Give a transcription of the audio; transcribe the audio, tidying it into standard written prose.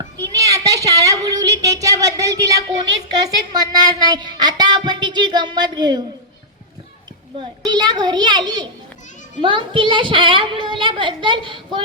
तिने आता शाळा बुडवली, त्याच्याबद्दल तिला कोणीच कसेच म्हणणार नाही. आता आपण तिची गंमत घेऊ. बर. तिला घरी आली, मग तिला शाळा बुडवल्याबद्दल.